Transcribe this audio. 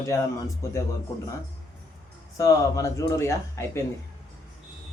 చేయాలని మనస్ఫూర్తిగా కోరుకుంటున్నా. సో మనకు చూడురియా అయిపోయింది.